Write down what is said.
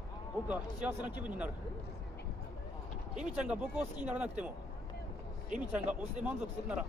僕は幸せな気分になる。エミちゃんが僕を好きにならなくても、エミちゃんが推しで満足するなら。